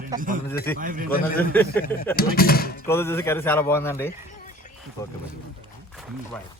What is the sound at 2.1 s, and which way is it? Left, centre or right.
Speech, left.